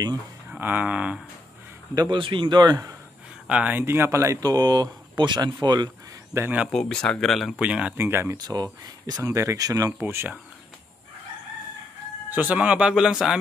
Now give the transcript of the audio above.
Double swing door. Hindi nga pala ito push and pull dahil nga po bisagra lang po yung ating gamit. So isang direction lang po siya. So sa mga bago lang sa amin